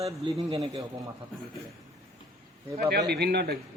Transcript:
Bleeding কেনেকৈ হ'ব মাথাটো লৈ পেলাই? সেইবাবে বিভিন্ন।